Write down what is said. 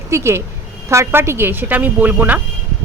ব্যক্তিকে, থার্ড পার্টিকে, সেটা আমি বলবো না।